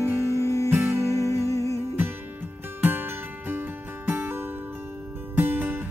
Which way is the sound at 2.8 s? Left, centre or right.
Right.